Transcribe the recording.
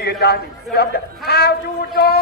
Tani labda hatuto.